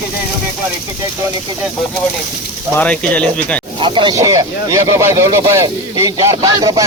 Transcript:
41 रुपये एक बार, 41, 2, 41, भोगीवडी. 1241 बिका है. 1100, 1 रुपये, 2 रुपये, 3, 4, 5 रुपये.